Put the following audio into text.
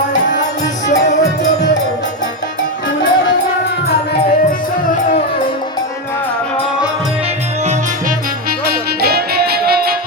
ফুলের।